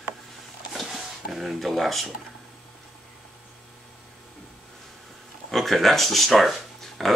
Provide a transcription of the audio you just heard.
And the last one. Okay, that's the start. Now